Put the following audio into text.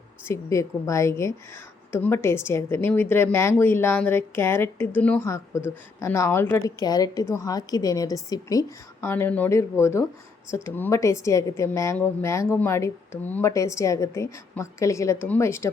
ಸಿಗಬೇಕು ಬಾಯಿಗೆ, ತುಂಬ ಟೇಸ್ಟಿಯಾಗುತ್ತೆ. ನೀವು ಇದ್ರೆ ಮ್ಯಾಂಗೋ ಇಲ್ಲ ಅಂದರೆ ಕ್ಯಾರೆಟಿದ್ದೂ ಹಾಕ್ಬೋದು. ನಾನು ಆಲ್ರೆಡಿ ಕ್ಯಾರೆಟಿದ್ದು ಹಾಕಿದ್ದೇನೆ ರೆಸಿಪಿ, ನೀವು ನೋಡಿರ್ಬೋದು. ಸೊ ತುಂಬ ಟೇಸ್ಟಿಯಾಗುತ್ತೆ. ಮ್ಯಾಂಗೋ ಮಾಡಿ ತುಂಬ ಟೇಸ್ಟಿ ಆಗುತ್ತೆ. ಮಕ್ಕಳಿಗೆಲ್ಲ ತುಂಬ ಇಷ್ಟ.